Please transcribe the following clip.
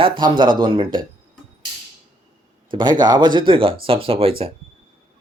थांब जरा 2 मिनटं. ते भाई का आवाज येतोय का साफसफाईचा?